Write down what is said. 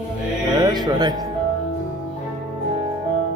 That's right.